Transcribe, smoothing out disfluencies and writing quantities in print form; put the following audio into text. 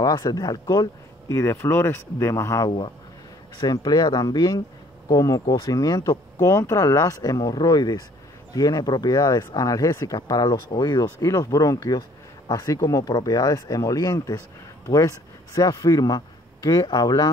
Base de alcohol y de flores de majagua. Se emplea también como cocimiento contra las hemorroides. Tiene propiedades analgésicas para los oídos y los bronquios, así como propiedades emolientes, pues se afirma que